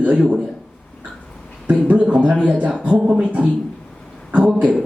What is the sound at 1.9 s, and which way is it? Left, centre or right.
Speech, right.